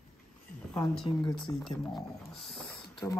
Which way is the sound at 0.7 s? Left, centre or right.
Centre.